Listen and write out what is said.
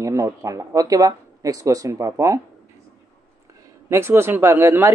Note பண்ணலாம். ஓகேவா? Next question பார்ப்போம். நெக்ஸ்ட் கொஸ்டின் பாருங்கள். இந்த மாதிரி.